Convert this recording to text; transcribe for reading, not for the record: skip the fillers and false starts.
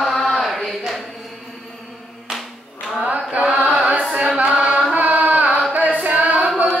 పాడెదన్. ఆకాశ మహాకాశము.